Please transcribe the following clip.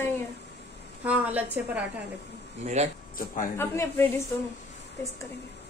नहीं है। हाँ, लच्छे पराठा है देखो। मेरा तो फाइनली अपने अपने डिश दोनों टेस्ट करेंगे।